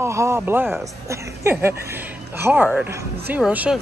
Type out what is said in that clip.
Baja Blast. Hard, zero sugar.